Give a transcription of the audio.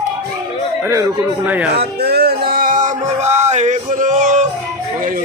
अरे रुको रुकना यार। सतनाम वाहेगुरु।